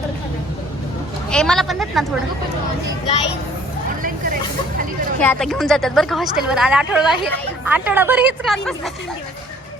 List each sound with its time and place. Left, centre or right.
1.3 s a woman's voice: centre
4.0 s hubbub: right
5.2 s a woman's voice: centre